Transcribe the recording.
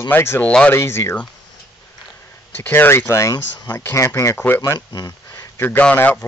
It makes it a lot easier to carry things like camping equipment, and if you're gone out for